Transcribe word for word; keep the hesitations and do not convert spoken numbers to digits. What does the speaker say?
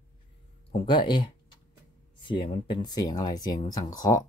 ผมก็เอ๊ะ เสียงมันเป็นเสียงอะไรเสียงสังเคราะห์